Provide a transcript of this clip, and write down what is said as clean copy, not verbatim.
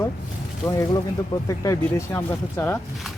এবং এগুলো কিন্তু প্রত্যেকটাই বিদেশি আম গাছের চারা।